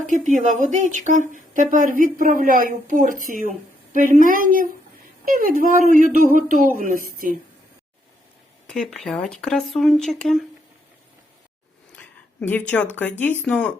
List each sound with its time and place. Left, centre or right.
0.0 s a woman's voice: right
8.6 s speech: centre
12.4 s speech: centre